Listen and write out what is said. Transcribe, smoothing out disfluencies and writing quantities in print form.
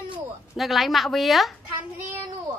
នៅកន្លែងម៉ាក់វា ខាងគ្នានោះ។